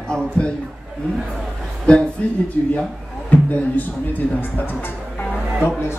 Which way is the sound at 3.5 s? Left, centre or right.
Left.